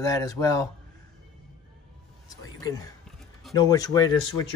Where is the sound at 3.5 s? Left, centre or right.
Centre.